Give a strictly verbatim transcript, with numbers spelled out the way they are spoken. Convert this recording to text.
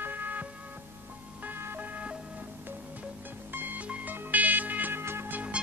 (no speech)